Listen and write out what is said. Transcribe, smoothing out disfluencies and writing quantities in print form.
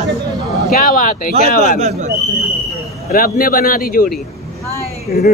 क्या बात है, क्या बात है, रब ने बना दी जोड़ी।